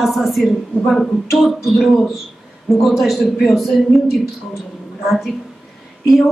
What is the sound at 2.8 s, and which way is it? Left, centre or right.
Speech, centre.